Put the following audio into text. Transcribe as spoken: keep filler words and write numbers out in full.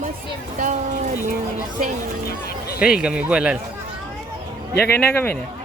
મસ્તનું છે. કઈ ગમી બોલ હાલ. યા કઈ ના ગમે ને?